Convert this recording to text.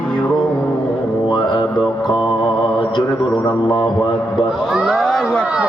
ওয়া আবকা। জোরে বলুন আল্লাহু আকবার। আল্লাহু আকবার।